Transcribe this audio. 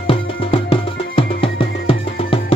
(no speech)